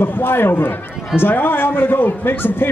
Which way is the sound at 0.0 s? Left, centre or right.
Left.